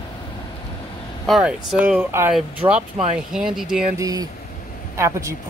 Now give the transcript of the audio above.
All right, so I've dropped my handy dandy Apogee